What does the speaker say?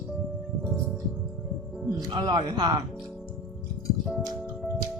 อร่อยค่ะ